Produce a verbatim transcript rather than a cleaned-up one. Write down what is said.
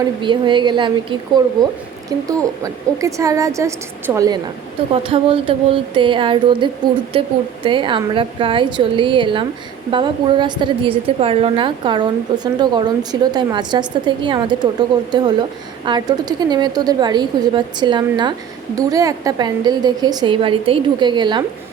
বিয়ে হয়ে গেলে আমি কি করব, কিন্তু ওকে ছাড়া জাস্ট চলে না। তো কথা বলতে বলতে আর রোদে পুড়তে পুড়তে আমরা প্রায় চলেই এলাম। বাবা পুরো রাস্তাটা দিয়ে যেতে পারলো না, কারণ প্রচণ্ড গরম ছিল, তাই মাঝ রাস্তা থেকেই আমাদের টোটো করতে হলো। আর টোটো থেকে নেমে তো ওদের বাড়িই খুঁজে পাচ্ছিলাম না, দূরে একটা প্যান্ডেল দেখে সেই বাড়িতেই ঢুকে গেলাম।